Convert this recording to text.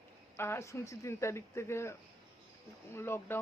আর শুনছি 3 তারিখ থেকে লকডাউন।